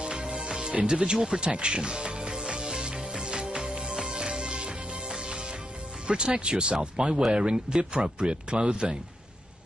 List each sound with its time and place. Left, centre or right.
0.0 s music: right
0.8 s speech: right
1.1 s speech: centre
1.4 s music: right
6.0 s speech: right